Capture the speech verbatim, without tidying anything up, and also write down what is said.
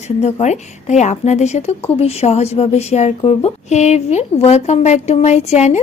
পছন্দ করে, তাই আপনাদের সাথে খুবই সহজভাবে শেয়ার করব। Hey everyone, welcome back to my channel.